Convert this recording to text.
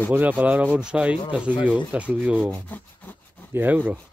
Pone la palabra bonsai, te ha subido 10 euros.